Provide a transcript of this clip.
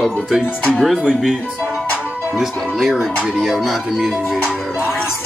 With Tee Grizzley beats. This the lyric video, not the music video.